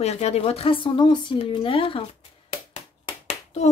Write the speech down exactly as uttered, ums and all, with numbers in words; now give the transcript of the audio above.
Pouvez regarder votre ascendant au signe lunaire.